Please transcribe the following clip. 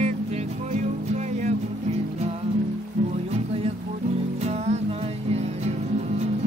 Coyuca Yacuchitlán, Coyuca Yacuchitlán, ay, ay, ay.